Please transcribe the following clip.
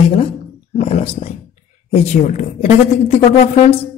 ହେଇଗଲା -9 is equal to, ଏଟା କେତେ କଟବା ଫ୍ରେଣ୍ଡସ୍?